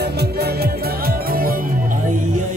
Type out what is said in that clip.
Magdalena.